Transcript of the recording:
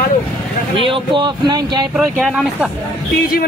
ये Oppo F9 क्या है प्रो, क्या नाम है इसका? TG।